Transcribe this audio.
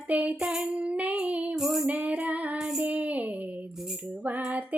தன்னை உணராதே, குருவார்த்தை.